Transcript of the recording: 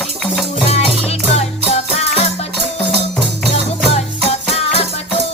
ત્રિપુરારી કષ્ટ કાપતો, પ્રભુ કષ્ટ કાપતો.